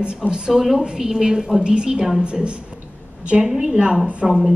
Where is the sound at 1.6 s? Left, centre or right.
Right.